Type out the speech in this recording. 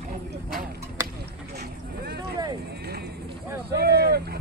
Yes, sir.